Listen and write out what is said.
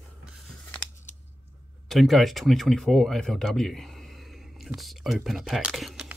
Team Coach 2024 AFLW. Let's open a pack.